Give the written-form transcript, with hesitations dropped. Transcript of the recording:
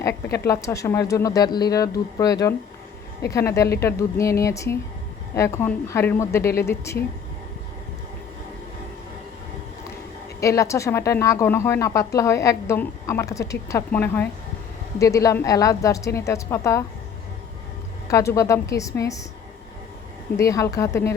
এক প্যাকেট লাচ্ছা সেমাইয়ের জন্য 1.5 লিটার দুধ প্রয়োজন। এখানে 1.5 লিটার দুধ নিয়ে নিয়েছি। এখন হাঁড়ির মধ্যে ঢেলে দিচ্ছি। এই লাচ্ছা সেমাইটা না ঘন হয় না পাতলা হয়, একদম আমার কাছে ঠিকঠাক মনে হয়। দিয়ে দিলাম এলাচ, দারচিনি, তেজপাতা, কাজু বাদাম, কিশমিশ দিয়ে হালকা হাতে নেড়ে।